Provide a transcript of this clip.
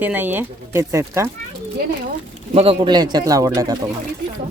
ते नाही आहे, हेच आहेत का? बघा कुठल्या ह्याच्यातला आवडला का तुम्हाला.